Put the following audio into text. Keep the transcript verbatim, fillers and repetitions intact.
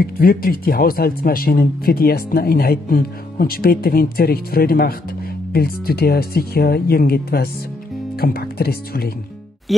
Wirklich die Haushaltsmaschinen für die ersten Einheiten und später, wenn es dir recht Freude macht, willst du dir sicher irgendetwas Kompakteres zulegen.